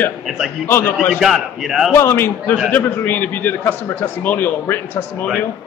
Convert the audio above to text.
It's like you got them, you know? Well, I mean, there's a difference between if you did a customer testimonial, a written testimonial,